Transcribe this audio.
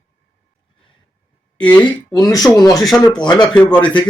এই 1979 সালের 1 ফেব্রুয়ারি থেকে।